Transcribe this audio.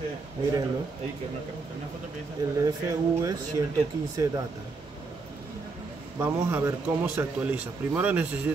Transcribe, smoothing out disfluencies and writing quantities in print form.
Mírenlo. El FV115 Data. Vamos a ver cómo se actualiza. Primero necesito